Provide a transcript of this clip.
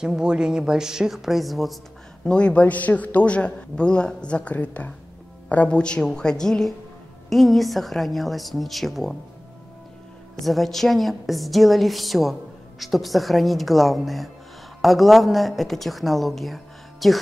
Тем более небольших производств, но и больших тоже было закрыто. Рабочие уходили, и не сохранялось ничего. Заводчане сделали все, чтобы сохранить главное. А главное – это технология.